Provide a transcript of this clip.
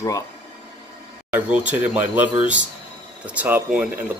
Drop. I rotated my levers, the top one and the